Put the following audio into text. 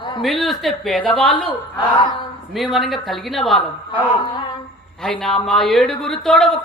మీరు చూస్తే పేదవాళ్ళు, మేమనగా కలిగిన వాళ్ళం. అయినా మా ఏడుగురు తోడ.